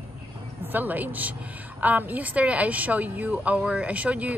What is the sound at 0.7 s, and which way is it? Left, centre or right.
A woman's voice, centre.